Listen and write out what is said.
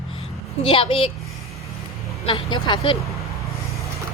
เหยียบอีก มายกขาขึ้น